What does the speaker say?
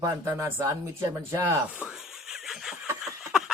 พันธนาสารมิตรชัยบัญชา